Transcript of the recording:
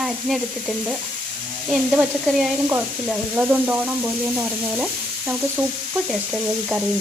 അരിഞ്ഞെടുത്തിട്ടുണ്ട്. എന്ത് പച്ചക്കറി ആയാലും കുഴപ്പമില്ല, ഉള്ളതുകൊണ്ട് ഓണം പോലെയെന്ന് പറഞ്ഞ പോലെ നമുക്ക് സൂപ്പർ ടേസ്റ്റുള്ള ഈ കറി.